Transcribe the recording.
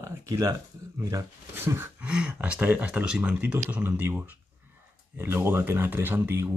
Aquí la... Mirad. Hasta los imancitos estos son antiguos. El logo de Antena 3 antiguo.